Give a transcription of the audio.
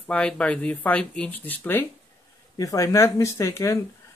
By the 5-inch display. If I'm not mistaken,